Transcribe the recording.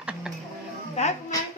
Tayo kumain.